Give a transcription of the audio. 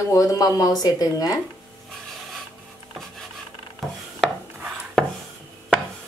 கோதுமை மாவு சேர்த்துக்குங்க.